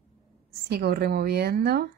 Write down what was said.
Sigo removiendo.